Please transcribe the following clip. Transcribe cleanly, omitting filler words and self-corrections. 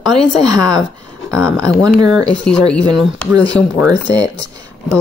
Audience I have, I wonder if these are even really worth it.